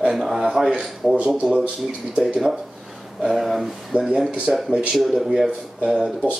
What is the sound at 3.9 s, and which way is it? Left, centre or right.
Speech, right.